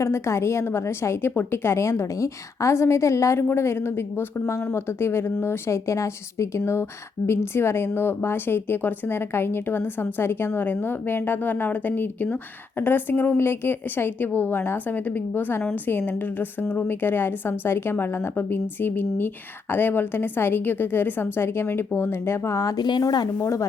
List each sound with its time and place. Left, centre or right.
0.0 s a woman's voice: left
22.8 s a woman's voice: left
23.4 s chopping: left